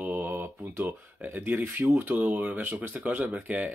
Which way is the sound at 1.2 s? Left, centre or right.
Right.